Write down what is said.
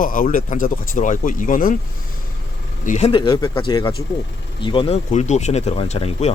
아울렛 단자도 같이 들어가 있고, 이거는 이 핸들 에어백까지 해가지고 이거는 골드 옵션에 들어가는 차량이고요.